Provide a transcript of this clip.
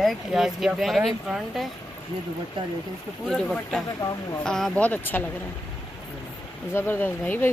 ये इसकी बैक है, फ्रंट है। ये दुपट्टा देखिए, इसके पूरे दुपट्टे पे काम हुआ। हाँ, बहुत अच्छा लग रहा है, ज़बरदस्त भाई।